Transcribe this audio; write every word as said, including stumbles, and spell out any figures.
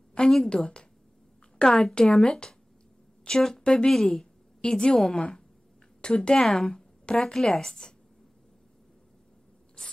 Анекдот. God damn it. Черт побери. Идиома. To damn – проклясть.